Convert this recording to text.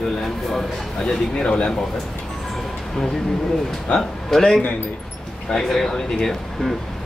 जो लैंप अजय दिख नहीं रहा, लैंप ऑफ है। हाँ? रोलिंग। नहीं। ट्राई करेगा तो नहीं दिखेगा।